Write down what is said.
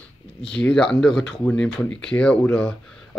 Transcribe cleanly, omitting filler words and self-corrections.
jede andere Truhe nehmen von Ikea oder.